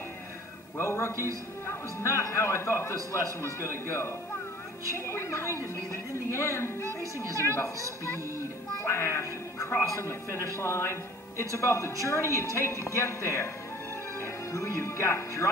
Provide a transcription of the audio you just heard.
Well, rookies, that was not how I thought this lesson was going to go. But Chick reminded me that in the end, racing isn't about speed and flash and crossing the finish line. It's about the journey you take to get there and who you've got driving.